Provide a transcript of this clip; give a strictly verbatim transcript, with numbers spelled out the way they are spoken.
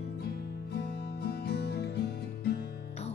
Oh.